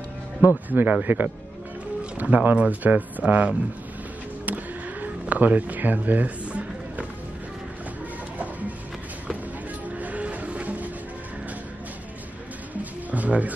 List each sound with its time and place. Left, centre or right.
0.7 s speech: right
5.0 s a sound: right
8.4 s music: right
9.9 s music: right
13.1 s music: right